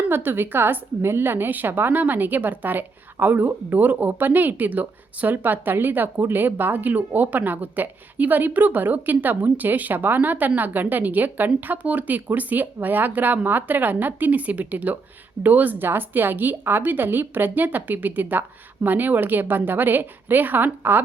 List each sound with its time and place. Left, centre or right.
0.1 s a woman's voice: right